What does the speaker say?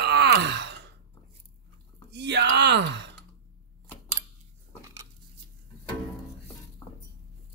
Ah! Ja!